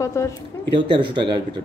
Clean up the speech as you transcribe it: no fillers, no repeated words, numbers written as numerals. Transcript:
কত আসবে? এটাও 1300 টাকা আসবে।